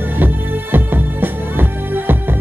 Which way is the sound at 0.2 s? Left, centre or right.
Right.